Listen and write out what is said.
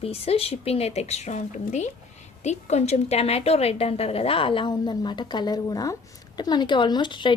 Shipping అయితే extra ఉంటుంది. ఇది కొంచెం టమాటో రెడ్ అంటారు కదా, అలా ఉందన్నమాట కలర్ కూడా. అంటే మనకి ఆల్మోస్ట్ రెడ్.